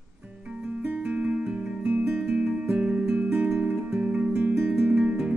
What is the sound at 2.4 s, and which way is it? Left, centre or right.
Music, right.